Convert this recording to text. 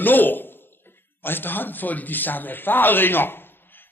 Nord. Og efterhånden får de de samme erfaringer.